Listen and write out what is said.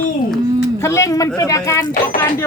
คันเร่งมันเป็นอาการเดียว